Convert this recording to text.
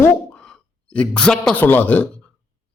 எக்ஸாக்டாக சொல்லாது.